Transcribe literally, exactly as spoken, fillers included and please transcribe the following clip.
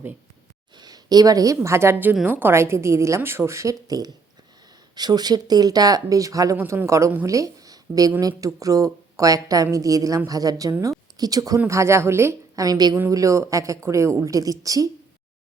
এবারে ভাজার জন্য কড়াইতে দিয়ে দিলাম সর্ষের তেল। সর্ষের তেলটা বেশ ভালো মতন গরম হলে বেগুনের টুকরো কয়েকটা আমি দিয়ে দিলাম ভাজার জন্য। কিছুক্ষণ ভাজা হলে আমি বেগুনগুলো এক এক করে উল্টে দিচ্ছি।